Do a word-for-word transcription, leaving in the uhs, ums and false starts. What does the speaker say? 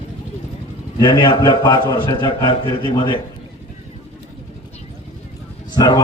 ज्यांनी आपल्या पाच वर्षाच्या कारकिर्दीमध्ये सर्व.